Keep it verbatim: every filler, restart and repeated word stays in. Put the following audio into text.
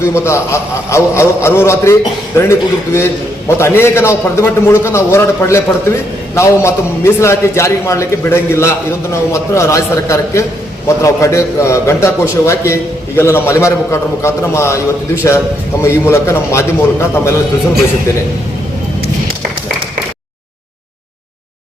ಮತ್ತು ಅರಾತ್ರಿ ಧರಣಿ ಕುಂದಿರ್ತೀವಿ ಮತ್ತು ಅನೇಕ ನಾವು ಪ್ರತಿಭಟನೆ ಮೂಲಕ ನಾವು ಹೋರಾಟ ಪಡಲೇ ಪಡ್ತೀವಿ. ನಾವು ಮತ್ತು ಮೀಸಲಾತಿ ಜಾರಿಗೆ ಮಾಡಲಿಕ್ಕೆ ಬಿಡಂಗಿಲ್ಲ. ಇದೊಂದು ನಾವು ಮಾತ್ರ ರಾಜ್ಯ ಸರ್ಕಾರಕ್ಕೆ ಮತ್ತು ನಾವು ಕಡೆ ಘಂಟಾಘೋಷವಾಗಿ ಈಗೆಲ್ಲ ನಮ್ಮ ಅಲೆಮಾರಿ ಮುಖಂಡರ ಮುಖಾಂತರ ನಮ್ಮ ಇವತ್ತಿನ ದಿವಸ ನಮ್ಮ ಈ ಮೂಲಕ, ನಮ್ಮ ಮಾಧ್ಯಮ ಮೂಲಕ ತಮ್ಮೆಲ್ಲ ತಿಳಿಸಲು ಬಯಸುತ್ತೇನೆ.